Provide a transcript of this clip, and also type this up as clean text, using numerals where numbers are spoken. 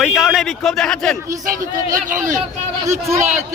ওই কারণে বিক্ষোভ দেখাচ্ছেন? কিসের বিক্ষোভ? এই কারণে কিচ্ছু নাই।